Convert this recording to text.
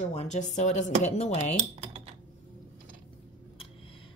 One just so it doesn't get in the way.